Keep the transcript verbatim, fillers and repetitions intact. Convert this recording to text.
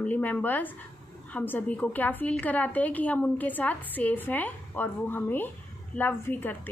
Family members हम सभी को क्या फील कराते हैं कि हम उनके साथ सेफ हैं और वो हमें लव भी करते हैं।